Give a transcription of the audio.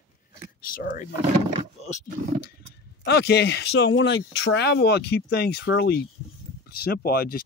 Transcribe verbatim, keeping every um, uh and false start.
Sorry, my phone's busted. Okay, so when I travel, I keep things fairly simple. I just